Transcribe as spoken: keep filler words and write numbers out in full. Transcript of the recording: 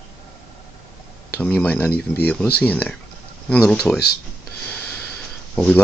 Some you might not even be able to see in there. And little toys. Well, we love.